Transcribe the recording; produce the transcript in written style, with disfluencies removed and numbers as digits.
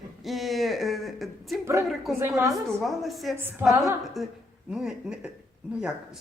І цим ковриком Займалась? користувалася. Спала? Ну як?